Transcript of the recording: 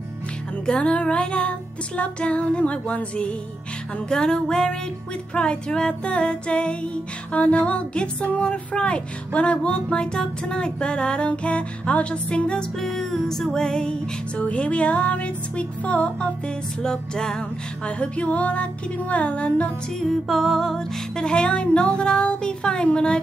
I'm gonna ride out this lockdown in my onesie. I'm gonna wear it with pride throughout the day. I know I'll give someone a fright when I walk my dog tonight, but I don't care, I'll just sing those blues away. So here we are, it's week 4 of this lockdown. I hope you all are keeping well and not too bored. But hey, I know that I'll be fine when I